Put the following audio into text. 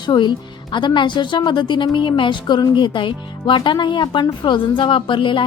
होईल. आता मॅशरच्या मदतीने मी हे मॅश करून घेत आहे. वाटाणाही आपण फ्रोझनचा वापरलेला.